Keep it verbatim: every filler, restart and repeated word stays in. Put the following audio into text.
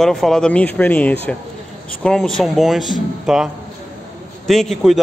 Agora eu vou falar da minha experiência. Os cromos são bons, tá? Tem que cuidar.